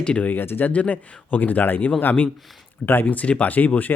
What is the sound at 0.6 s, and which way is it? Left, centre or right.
Speech, left.